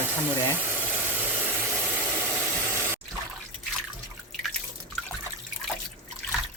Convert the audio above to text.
찬물에.